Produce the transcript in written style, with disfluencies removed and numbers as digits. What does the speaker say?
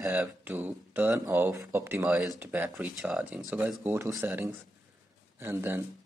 Have to turn off optimized battery charging. So guys, go to settings and then